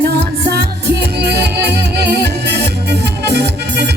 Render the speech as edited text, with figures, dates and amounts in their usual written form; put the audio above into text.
นอนสักที